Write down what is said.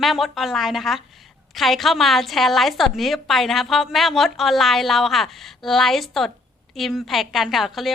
แม่มดออนไลน์นะคะ ใครเข้ามาแชร์ไลฟ์สดนี้ไปนะคะ เพราะแม่มดออนไลน์เราค่ะ ไลฟ์สด Impact กันค่ะเขาเรียก